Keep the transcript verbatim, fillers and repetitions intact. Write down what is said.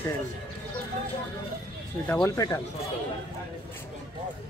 Double petal.